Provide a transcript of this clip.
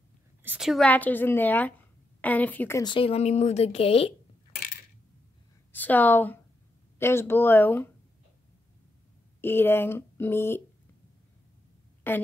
There's two raptors in there, and if you can see, let me move the gate. So there's Blue eating meat, and